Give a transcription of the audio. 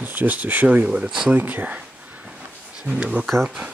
It's just to show you what it's like here. So you look up.